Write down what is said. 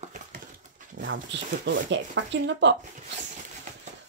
Now I'm just struggle to get it back in the box.